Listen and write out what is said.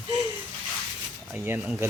Ayan, ang galing.